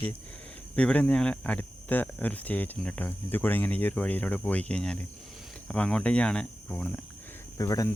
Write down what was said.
അപ്പോൾ ഇവിടെ നിന്ന് ഞങ്ങൾ അടുത്ത ഒരു സ്റ്റേജ് ഉണ്ട് കേട്ടോ. ഇത് കൂടെ ഇങ്ങനെ ഈ ഒരു വഴിയിലൂടെ പോയി കഴിഞ്ഞാൽ അപ്പോൾ അങ്ങോട്ടേക്കാണ് പോകുന്നത്. അപ്പോൾ ഇവിടെ.